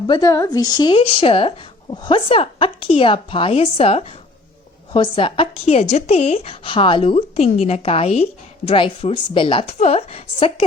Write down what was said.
ಹಬ್ಬದ ವಿಶೇಷ ಹೊಸ ಅಕ್ಕಿಯ ಪಾಯಸ. ಹೊಸ ಅಕ್ಕಿಯ ಜೊತೆ ಹಾಲು, ತೆಂಗಿನಕಾಯಿ, ಡ್ರೈ ಫ್ರೂಟ್ಸ್, ಬೆಲ್ಲ ಅಥವಾ ಸಕ್ಕರೆ.